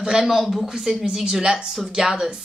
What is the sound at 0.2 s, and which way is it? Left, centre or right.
A woman's voice, centre.